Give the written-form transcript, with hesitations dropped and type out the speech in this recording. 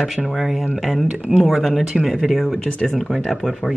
Where I am, and more than a 2-minute video just isn't going to upload for you.